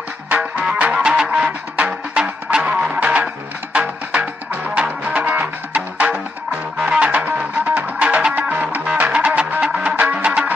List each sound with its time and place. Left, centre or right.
0.3 s music: right
5.0 s music: right